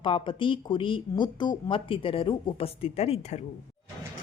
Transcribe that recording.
ಪಾಪತಿ, ಕುರಿ, ಮುತ್ತು ಮತ್ತಿತರರು ಉಪಸ್ಥಿತರಿದ್ದರು.